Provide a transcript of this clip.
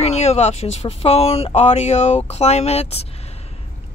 You have options for phone, audio, climate.